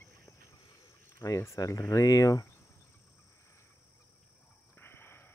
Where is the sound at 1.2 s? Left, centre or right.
Left.